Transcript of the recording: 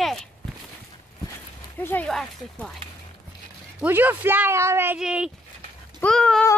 Okay. Here's how you actually fly. Would you fly already? Boo!